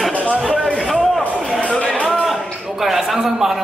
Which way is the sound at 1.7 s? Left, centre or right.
Left.